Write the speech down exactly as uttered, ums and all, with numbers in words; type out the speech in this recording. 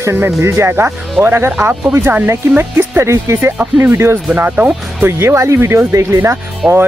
में मिल जाएगा। और अगर आपको भी जानना है कि मैं किस तरीके से अपनी वीडियोस बनाता हूँ तो ये वाली वीडियोस देख लेना। और।